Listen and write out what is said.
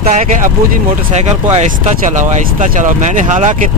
है कि अब्बू जी मोटरसाइकिल को आहिस्ता चलाओ, आहिस्ता चलाओ। मैंने हालांकि।